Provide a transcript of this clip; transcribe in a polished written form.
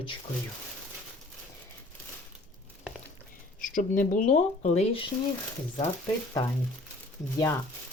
Щоб не було лишніх запитань. Я.